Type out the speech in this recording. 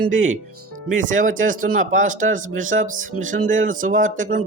మీ సేవ చేస్తున్న pastors, bishops, మిషనరీలను, సువార్తికులను.